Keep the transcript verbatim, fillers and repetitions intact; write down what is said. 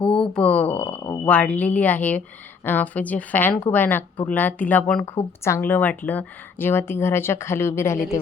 खूप वाढलेली आहे. जे फॅन खूप आहे नागपूरला. तिला पण खूप चांगलं वाटलं जेव्हा ती घराच्या खाली उभी राहिली तेव्हा.